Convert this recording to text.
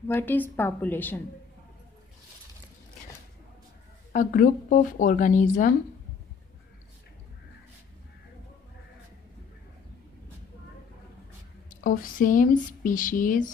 What is population? A group of organism of same species.